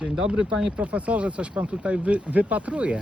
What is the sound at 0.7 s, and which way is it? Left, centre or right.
Speech, right.